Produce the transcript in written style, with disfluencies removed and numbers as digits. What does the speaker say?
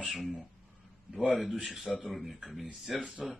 Нашему два ведущих сотрудника министерства.